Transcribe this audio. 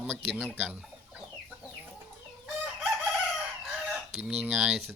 มากินนำกัน กินง่ายๆ